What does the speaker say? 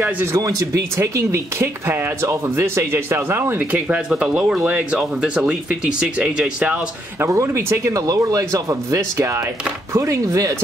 Guys, is going to be taking the kick pads off of this AJ Styles. Not only the kick pads, but the lower legs off of this Elite 56 AJ Styles. And we're going to be taking the lower legs off of this guy, taking